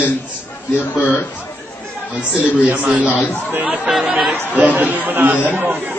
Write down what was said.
Their birth and celebrates their life. Yeah.